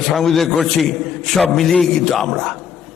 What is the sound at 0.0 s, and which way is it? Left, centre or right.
A man's voice, centre.